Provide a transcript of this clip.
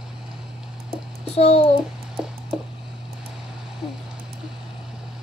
So.